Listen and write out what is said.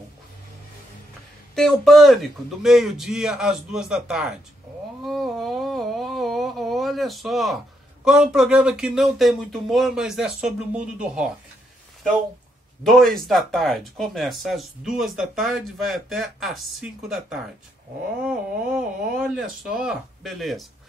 Tem o Pânico, do meio-dia às 2 da tarde. Oh, olha só. Qual é um programa que não tem muito humor, mas é sobre o mundo do rock? Então, 2 da tarde. Começa às 2 da tarde, vai até às 5 da tarde. Oh, olha só. Beleza.